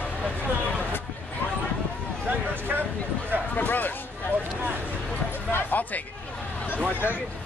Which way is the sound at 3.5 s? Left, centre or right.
Left.